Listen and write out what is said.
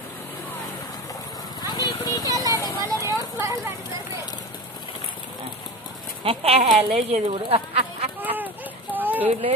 లేచేది ఇప్పుడు.